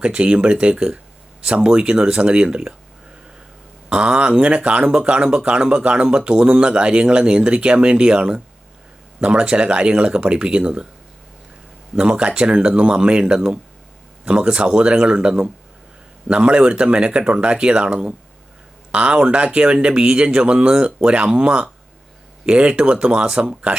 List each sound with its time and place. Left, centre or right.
0.0 s speech: right
3.8 s speech: right
11.9 s speech: right